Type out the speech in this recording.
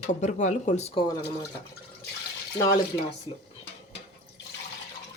కొబ్బరి పాలు కొలుసుకోవాలన్నమాట. 4 గ్లాసులు.